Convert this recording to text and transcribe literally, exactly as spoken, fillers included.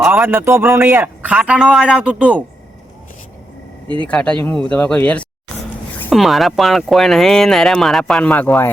અવાજ નતો અભરાણો યાર, ખાટાનો અવાજ આવતો તું. દીદી ખાટાજી, હું તમારે કોઈ વેર? મારા પાન કોઈ નહીં ને, અરે મારા પાન માગવા.